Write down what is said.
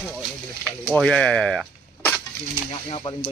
Oh, ini boleh sekali. Oh ya. Ini minyaknya paling.